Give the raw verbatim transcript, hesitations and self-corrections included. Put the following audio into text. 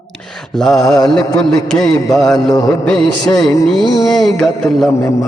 লাল ফুলকে ভালোবেসে নিয়ে গাতলাম।